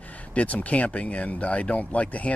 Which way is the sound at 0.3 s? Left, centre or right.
Left.